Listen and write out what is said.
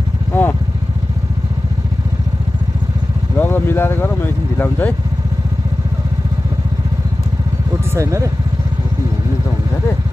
अँ ल ल मिलाएर गर, म एकछिन ढिला हुन्छ है। ओटी छैन रे? ओटी हुनु त हुन्छ रे।